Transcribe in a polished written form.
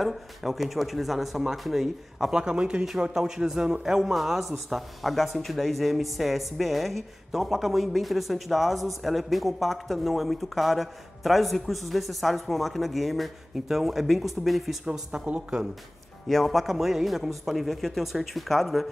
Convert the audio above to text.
É o que a gente vai utilizar nessa máquina aí. A placa-mãe que a gente vai estar utilizando é uma ASUS, tá? H110M CSBR. Então, uma placa-mãe bem interessante da ASUS, ela é bem compacta, não é muito cara, traz os recursos necessários para uma máquina gamer, então é bem custo-benefício para você estar colocando. E é uma placa-mãe aí, né? Como vocês podem ver aqui, eu tenho o certificado, né?